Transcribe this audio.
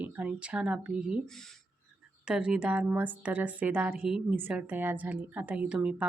आणि छान आपली ही तर्रीदार मस्त रस्सेदार ही मिसळ तयार झाली. आता ही तुम्ही.